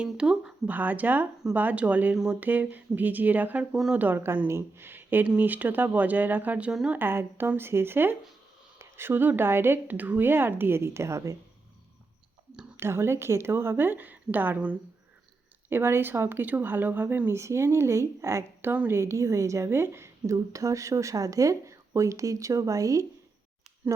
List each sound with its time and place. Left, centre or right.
0.0 s speech: centre
0.7 s speech: right
2.4 s speech: right
6.7 s speech: centre
6.9 s speech: right
12.7 s speech: right
15.7 s a woman's voice: right
23.8 s speech: right